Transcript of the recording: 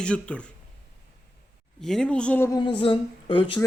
Mevcuttur. Yeni buzdolabımızın ölçüleri.